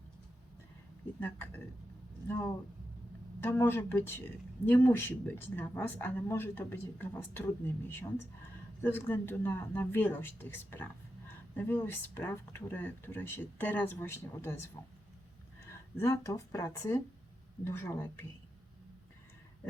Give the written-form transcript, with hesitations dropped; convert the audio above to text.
Jednak no, to może być, nie musi być dla Was, ale może to być dla Was trudny miesiąc ze względu na wielość tych spraw. Na wielość spraw, które się teraz właśnie odezwą. Za to w pracy dużo lepiej.